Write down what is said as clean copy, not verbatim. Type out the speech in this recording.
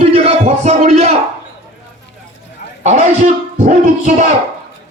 টাকা খরচা করিয়া 250 ফুট উচ্চতার।